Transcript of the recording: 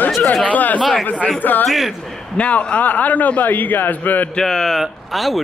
I did. Now, I don't know about you guys, but I would